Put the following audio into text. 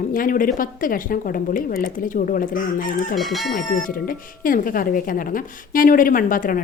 ഞാനിവിടെ ഒരു 10 കഷ്ണം കുടംപുളി വെള്ളത്തിൽ ചൂടുവെള്ളത്തിൽ നന്നായി ഒന്ന് തിളപ്പിച്ച് മാറ്റി വെച്ചിട്ടുണ്ട്. ഇനി നമുക്ക് കറി വയ്ക്കാൻ തുടങ്ങാം. ഞാനിവിടെ ഒരു മൺപാത്രമാണ്.